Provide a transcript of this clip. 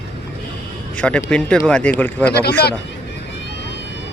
শটে পিন্টু এবং এদিকে গোলকিপার বাবু সোনা।